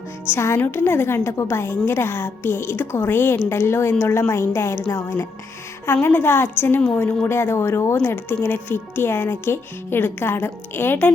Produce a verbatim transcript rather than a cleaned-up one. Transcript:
ഷാനൂട്ടൻ അത് കണ്ടപ്പോൾ ഭയങ്കര ഹാപ്പിയായി. ഇത് കുറേ ഉണ്ടല്ലോ എന്നുള്ള മൈൻഡായിരുന്നു അവന്. അങ്ങനെ ഇതാ അച്ഛനും മോനും കൂടെ അത് ഓരോന്നെടുത്ത് ഇങ്ങനെ ഫിറ്റ് ചെയ്യാനൊക്കെ എടുക്കുകയാണ്. ഏട്ടൻ.